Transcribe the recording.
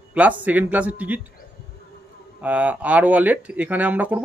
Class, second ক্লাসের ticket আর wallet. এখানে আমরা করব।